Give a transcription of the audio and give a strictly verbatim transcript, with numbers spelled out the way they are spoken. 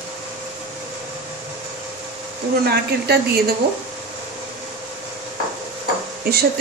পুরো নারকেলটা দিয়ে দেবো। এর সাথে।